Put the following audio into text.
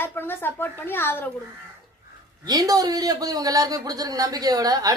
பண்ணுங்க, சப்போர்ட் பண்ணி ஆதரவு கொடுங்க. இந்த ஒரு வீடியோ பத்தி உங்க எல்லாருக்குமே பிடிச்சிருக்கு நம்பிக்கையோட.